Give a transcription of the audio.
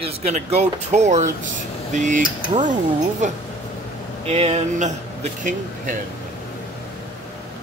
Is going to go towards the groove in the kingpin.